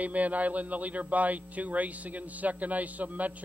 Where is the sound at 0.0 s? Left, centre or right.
Right.